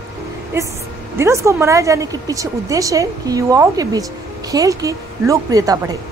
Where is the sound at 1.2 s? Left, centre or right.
Centre.